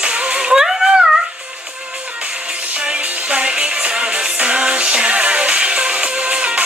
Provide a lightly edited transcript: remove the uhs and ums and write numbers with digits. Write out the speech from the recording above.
ว้ายน่ารัก Shine like eternal sunshine.